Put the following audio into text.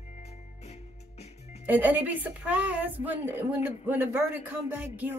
And they be surprised when the verdict come back guilty.